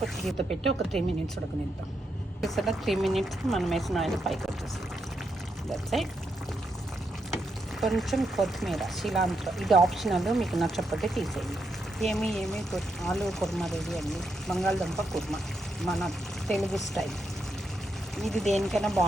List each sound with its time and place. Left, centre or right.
0.0 s speech: centre
2.4 s speech: centre
5.7 s speech: centre
7.8 s speech: centre
18.2 s speech: centre